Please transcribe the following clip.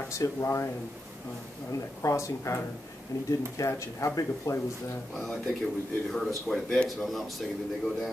Hit Ryan on that crossing pattern, and he didn't catch it. How big a play was that? Well, I think it hurt us quite a bit. If I'm not mistaken, did they go down?